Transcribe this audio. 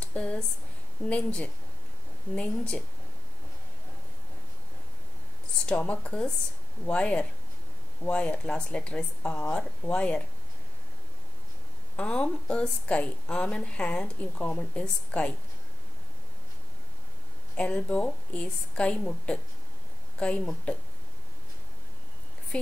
Is nenju, nenju. Stomach is wire, wire. Last letter is R, wire. Arm is kai. Arm and hand in common is kai. Elbow is kaimuttu, kaimuttu.